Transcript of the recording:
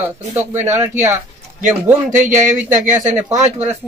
સંતોકબેન આરઠિયા જેમ ગુમ થઈ જાય એવી રીતના કેસ અને 5 વર્ષ.